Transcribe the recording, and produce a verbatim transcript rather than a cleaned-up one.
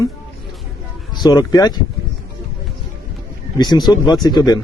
сорок п'ять вісімсот двадцять один.